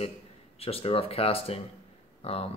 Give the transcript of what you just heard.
Just the rough casting.